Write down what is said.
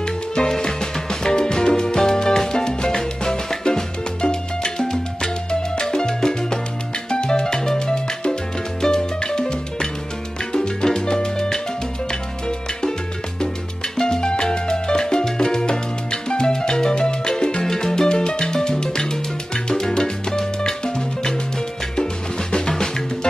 (no speech)